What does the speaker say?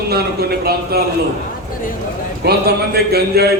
కొన్ని ప్రాంతాల్లో కొంతమంది గంజాయి.